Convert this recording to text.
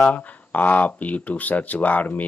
आप YouTube search bar में।